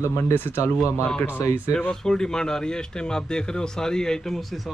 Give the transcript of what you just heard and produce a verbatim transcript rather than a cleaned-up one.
मतलब मंडे से चालू हुआ मार्केट हाँ, हाँ, सही से। मेरे पास फुल डिमांड आ रही है इस टाइम, आप देख रहे हो सारी आइटम उस हिसाब।